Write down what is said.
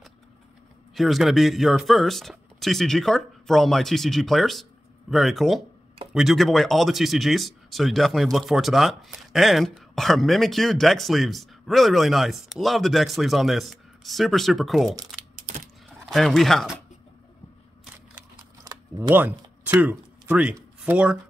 Here's going to be your first TCG card for all my TCG players. Very cool. We do give away all the TCGs, so you definitely look forward to that. And our Mimikyu deck sleeves. Really, really nice. Love the deck sleeves on this. Super, super cool. And we have 1, 2, 3, 4,